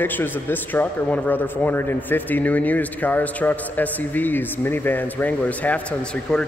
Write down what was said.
Pictures of this truck or one of our other 450 new and used cars, trucks, SUVs, minivans, Wranglers, half tons, three-quarter